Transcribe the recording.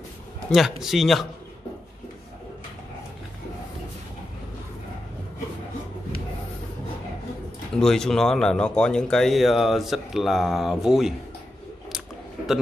Nha, si nhá. Nuôi chúng nó là nó có những cái rất là vui. Tất.